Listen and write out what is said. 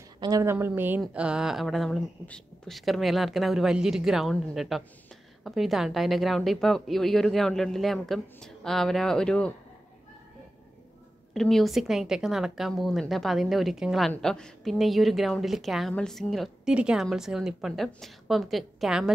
അങ്ങനെ നമ്മൾ മെയിൻ അവിടെ നമ്മൾ പുഷ്കർ മേള നടക്കുന്ന ഒരു വലിയൊരു ഗ്രൗണ്ട് ഉണ്ട് കേട്ടോ. അപ്പോൾ ഇതാണ് കേട്ടോ അതിന്റെ ഗ്രൗണ്ട്. ഇപ്പോൾ ഈ ഒരു ഗ്രൗണ്ടിലുണ്ടല്ലേ നമുക്ക് അവരെ ഒരു മ്യൂസിക് നൈറ്റൊക്കെ നടക്കാൻ പോകുന്നുണ്ട്. അപ്പോൾ അതിന്റെ ഒരുക്കങ്ങളാണ് കേട്ടോ. പിന്നെ ഈ ഒരു ഗ്രൗണ്ടിൽ ക്യാമൽസ് ഇങ്ങനെ ഒത്തിരി ക്യാമൽസ് ഇങ്ങനെ നിൽപ്പുണ്ട്. അപ്പോൾ നമുക്ക് ക്യാമൽ